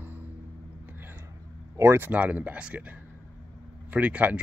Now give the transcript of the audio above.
Or it's not in the basket. Pretty cut and dry.